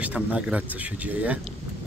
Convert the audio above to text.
Tam nagrać, co się dzieje.